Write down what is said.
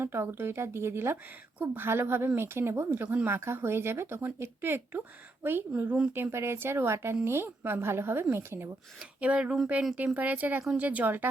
টক দইটা দিয়ে দিলাম। খুব ভালোভাবে মেখে নেব। যখন মাখা হয়ে যাবে তখন একটু একটু ওই room temperature water নিয়েই ভালোভাবে মেখে নেব। এবার রুম টেম্পারেচার এখন যে জলটা